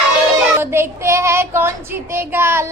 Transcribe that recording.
तो देखते हैं कौन जीतेगा।